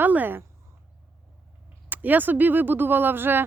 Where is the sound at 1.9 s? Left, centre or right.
Right.